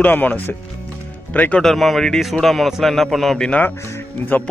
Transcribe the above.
Pseudomonas, trichoderma viride, சூடாமோனஸ்லாம் என்ன பண்ணும் அப்படின்னா,